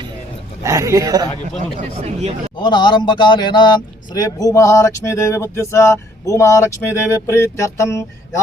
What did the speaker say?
భవన ఆరంభకాలేన శ్రీ భూమహాలక్ష్మీదేవి బుద్ధిస్స భూమహాలక్ష్మీదేవి ప్రీత్యర్థం.